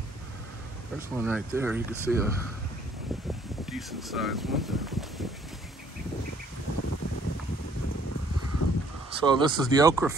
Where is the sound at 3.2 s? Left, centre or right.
Centre.